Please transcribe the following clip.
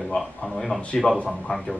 ば、今のシーバードさんの環境。